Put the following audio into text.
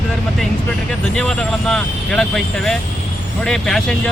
ಮತ್ತು ಇನ್ಸ್ಪೆಕ್ಟರ್ಗೆ ಧನ್ಯವಾದಗಳನ್ನು ಹೇಳಕ್ಕೆ ಬಯಸ್ತೇವೆ. ನೋಡಿ, ಪ್ಯಾಸೆಂಜರ್.